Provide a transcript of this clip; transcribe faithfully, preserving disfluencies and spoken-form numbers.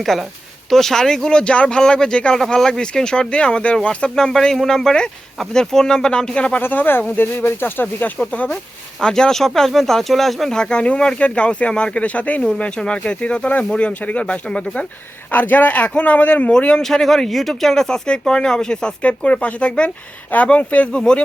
Colour. তো শাড়িগুলো যার ভালো লাগবে, যে কালারটা ভালো লাগবে, স্ক্রিনশট দিয়ে আমাদের হোয়াটসঅ্যাপ নাম্বারে, ইমো নাম্বারে আপনাদের ফোন নাম্বার, নাম, ঠিকানা পাঠাতে হবে এবং ডেলিভারি চার্জটা বিকাশ করতে হবে। আর যারা শপে আসবেন তারা চলে আসবেন ঢাকা নিউ মার্কেট, গাউসিয়া মার্কেটের সাথেই নূর ম্যানশন মার্কেট তৃতীয়তলায় মরিয়ম শাড়িঘর, বাইশ নম্বর দোকান। আর যারা এখনও আমাদের মরিয়ম শাড়িঘর ইউটিউব চ্যানেলটা সাবস্ক্রাইব করেনি, অবশ্যই সাবস্ক্রাইব করে পাশে থাকবেন এবং ফেসবুক মরিয়ম।